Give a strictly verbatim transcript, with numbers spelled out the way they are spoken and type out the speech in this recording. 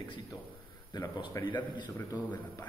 Éxito, de la prosperidad y sobre todo de la paz.